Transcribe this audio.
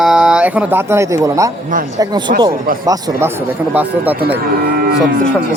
এখনো দাঁতে নাই তো এগুলো না? একদম ছোট বাছুর, বাছুর, এখনো বাছুর দাঁতে নাই। 36 50।